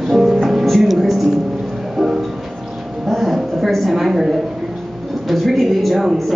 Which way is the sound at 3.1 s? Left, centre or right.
Centre.